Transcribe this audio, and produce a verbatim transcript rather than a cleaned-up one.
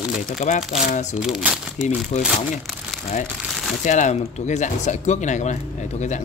Để cho các bác uh, sử dụng khi mình phơi sóng này. Đấy, nó sẽ là một cái dạng sợi cước như này các bác này. Đấy, thuộc cái dạng.